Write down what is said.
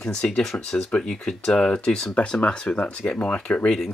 Can see differences, but you could do some better maths with that to get more accurate readings.